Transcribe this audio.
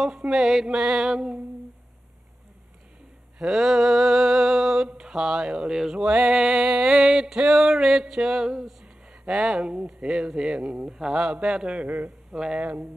Self-made man who toiled his way to riches and is in a better land.